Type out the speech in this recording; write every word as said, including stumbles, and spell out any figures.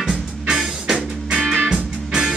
(no speech)